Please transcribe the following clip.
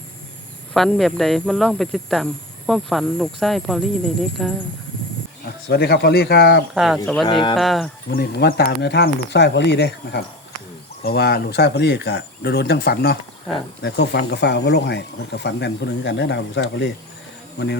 ฝันแบบใดมันลองไปติดตามความฝันลูกชายพอลลี่ได้เลยค่ะ อ่ะสวัสดีครับพอลลี่ครับ ค่ะ สวัสดีค่ะ วันนี้ผมมาตามในทางลูกชายพอลลี่เด้นะครับ เพราะว่าลูกชายพอลลี่ก็โดนๆจังฝันเนาะ ค่ะ แต่ก็ฝันกับฟ้าว่าโลกให้มันก็ฝันแม่นผู้หนึ่งคือกันเด้อนะครับลูกชายพอลลี่วันนี้